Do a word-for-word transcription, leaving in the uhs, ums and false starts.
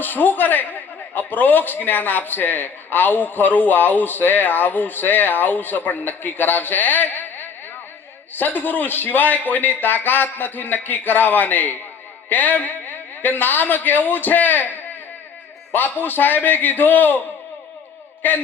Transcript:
શું કરે? અપરોક્ષ જ્ઞાન આપશે. આવું ખરું, આવું છે, આવું છે, આવું છે, પણ નક્કી કરાવશે સદગુરુ સિવાય કોઈની તાકાત નથી નક્કી કરાવવાની. કેમ કે નામ કેવું છે? બાપુ સાહેબે કીધું કે.